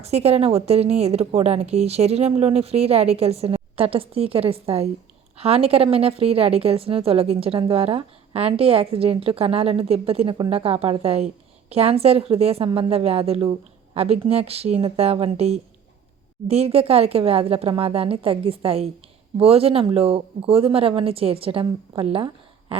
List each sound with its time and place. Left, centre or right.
0.0 s a woman's voice: right